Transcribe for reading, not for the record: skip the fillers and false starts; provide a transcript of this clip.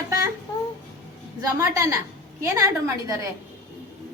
ಝೊಮ್ಯಾಟೋನ ಏನು ಆರ್ಡರ್ ಮಾಡಿದ್ದಾರೆ?